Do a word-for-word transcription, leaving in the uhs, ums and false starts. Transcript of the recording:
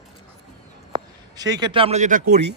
সেই ক্ষেত্রে আমরা যেটা করি।